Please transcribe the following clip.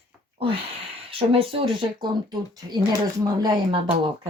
Ой, що ми суржиком тут і не розмовляємо, а балакаємо.